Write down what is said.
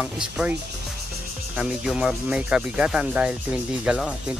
Spray na medyo may kabigatan dahil 20 galaw, 20.